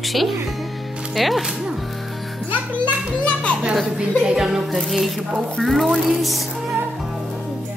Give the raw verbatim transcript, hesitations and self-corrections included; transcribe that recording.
Zie? Ja. Lekker, lekker, lekker. Welke vind jij dan ook een regenbooglollies?